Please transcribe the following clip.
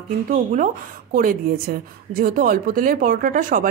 কিন্তু ওগুলো করে দিয়েছে। যেহেতু অল্প তেলের পরোটাটা সবার।